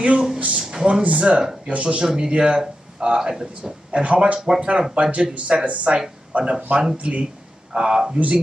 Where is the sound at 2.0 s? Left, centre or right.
Right.